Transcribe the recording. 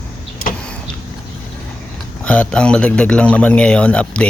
At ang nadagdag lang naman ngayon, update.